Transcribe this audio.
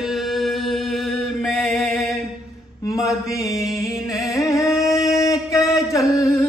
में मदीने के।